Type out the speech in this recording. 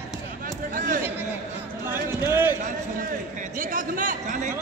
देख आँख में।